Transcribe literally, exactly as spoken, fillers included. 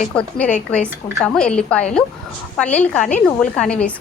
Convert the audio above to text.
కొత్తిమీర ఎక్కువ వేసుకుంటాము. ఎల్లిపాయలు, పల్లీలు కానీ నువ్వులు కానీ వేసుకుంటాము.